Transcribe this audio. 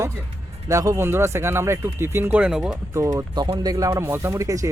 দেখো বন্ধুরা, সেখানে আমরা একটু টিফিন করে নেবো। তো তখন দেখলে আমরা মশলা মুড়ি খেয়েছি।